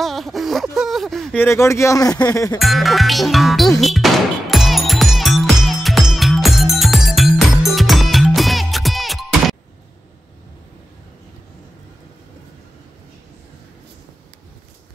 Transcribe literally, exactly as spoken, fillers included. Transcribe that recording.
ये रिकॉर्ड किया मैं।